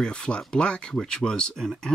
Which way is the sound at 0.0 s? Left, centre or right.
Left.